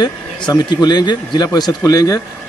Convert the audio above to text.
समिति को लेंगे, जिला परिषद को लेंगे।